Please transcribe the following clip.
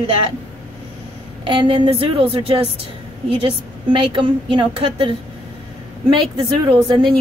That. And then the zoodles are just, you just make them, you know, make the zoodles, and then you